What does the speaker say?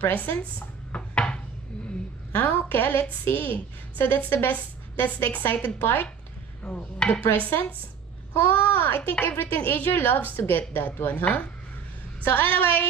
Presents? Okay, let's see. So that's the best, that's the excited part? Oo. The presents? Oh, I think every teenager loves to get that one, huh? So anyway,